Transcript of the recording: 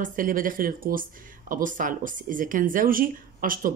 السالبة داخل القوس؟ أبص على الأس، إذا كان زوجي أشطب.